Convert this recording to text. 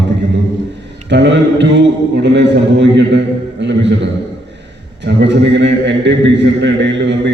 പ്രാർത്ഥിക്കുന്നു. തലവൻ 2 ഉടനെ സംഭവിക്കട്ടെ. അല്ല ബീച്ചേട്ടാ? ചാക്കോച്ചൻ ഇങ്ങനെ എന്റെയും ബീച്ചറിന്റെ ഇടയിൽ വന്ന്.